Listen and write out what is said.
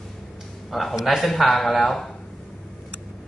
เอาล่ะผมได้เส้นทางมาแล้ว